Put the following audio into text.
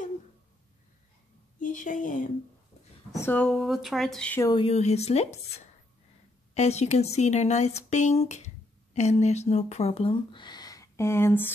Yes, I am. So we'll try to show you his lips. As you can see, they're nice pink and there's no problem. And